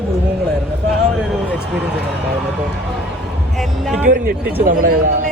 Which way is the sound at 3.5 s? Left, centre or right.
Centre.